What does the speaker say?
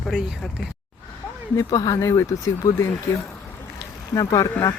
Переїхати. Непоганий вид у цих будинків на парк на.